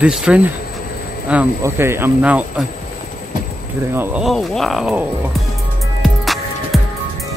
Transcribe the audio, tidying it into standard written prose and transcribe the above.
This train. Okay, I'm now getting out. Oh wow!